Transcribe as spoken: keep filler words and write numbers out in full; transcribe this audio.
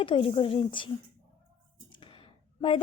তৈরি করে নিচ্ছি। বাড়িতে।